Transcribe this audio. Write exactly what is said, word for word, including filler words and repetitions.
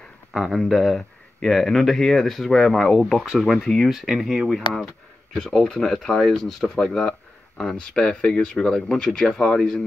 And uh, yeah, and under here, this is where my old boxes went to use. In here we have just alternate attires and stuff like that, and spare figures. So we've got like a bunch of Jeff Hardys in.